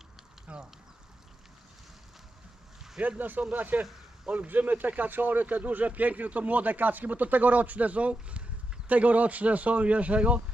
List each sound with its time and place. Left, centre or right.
0.5 s speech: right
3.2 s speech: right
8.9 s speech: right